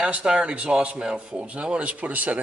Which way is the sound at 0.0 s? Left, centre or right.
Centre.